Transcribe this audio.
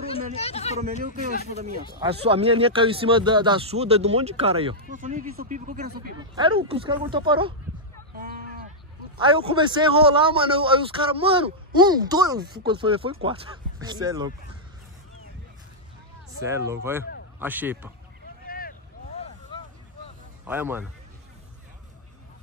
Estourou minha linha ou caiu em cima da minha? A minha linha caiu em cima da sua, de um monte de cara aí, ó. Nossa, eu nem vi sua pipa. Qual que era a sua pipa? Era o que os caras cortou, parou. Aí eu comecei a enrolar, mano. Aí os caras, mano, um, dois. Quando foi, foi quatro. Cê é louco. Cê é louco, olha a xepa. Olha, mano.